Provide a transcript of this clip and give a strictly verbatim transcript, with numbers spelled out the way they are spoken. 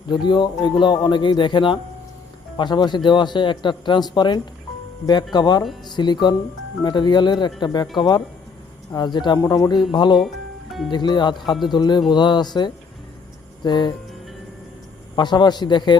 যদিও এগুলো অনেকেই দেখে না। পাশাপাশি দেওয়া আছে একটা transparent back cover, silicon ম্যাটেরিয়ালের একটা ব্যাক কাভার, যেটা মোটামুটি ভালো, দেখলে হাত হাত দিয়ে ধরলে বোঝা যাচ্ছে। যে পাশাপাশি দেখেন।